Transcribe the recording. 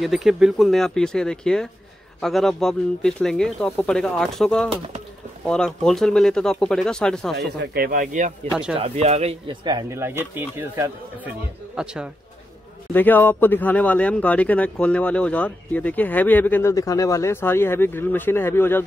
ये देखिए बिल्कुल नया पीस है। देखिए अगर आप वन पीस लेंगे तो आपको पड़ेगा 800 का, और आप होलसेल में लेते तो आपको पड़ेगा 750 का। इसका कैप आ गया, इसकी चाबी आ गई, इसका हैंडल आ गया, तीन चीज़ इसके साथ फ्री है। अच्छा देखिए अब आपको दिखाने वाले हैं हम गाड़ी के नट खोलने वाले औजार। ये देखिए हैवी हैवी के अंदर दिखाने वाले हैं, सारी heavy grill machine है, हैवी औजार।